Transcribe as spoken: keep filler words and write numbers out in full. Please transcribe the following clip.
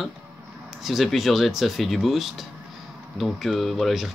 Si vous appuyez sur Z, ça fait du boost. Donc euh, voilà, j'ai